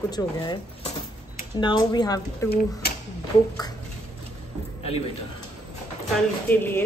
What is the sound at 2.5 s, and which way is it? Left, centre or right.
Speech, left.